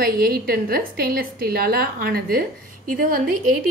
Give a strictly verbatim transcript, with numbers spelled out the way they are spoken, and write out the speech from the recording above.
By எயிட்ன்ற stainless ஸ்டீலால் ஆனது. இது வந்து எயிட்டி.